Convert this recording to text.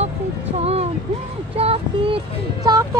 Jackie Chan. Jackie. Jackie.